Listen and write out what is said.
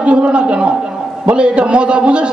হলো না কেন? বলে এটা মজা বুঝে।